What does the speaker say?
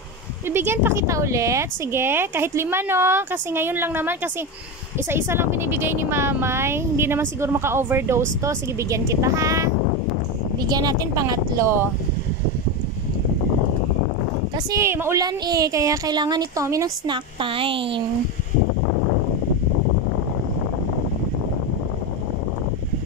Bibigyan pa kita ulit. Sige, kahit lima, no? Kasi ngayon lang naman, kasi isa-isa lang binibigay ni Mamay. Hindi naman siguro maka-overdose to. Sige, bigyan kita, ha? Bigyan natin pangatlo. Kasi maulan eh, kaya kailangan ni Tommy ng snack time.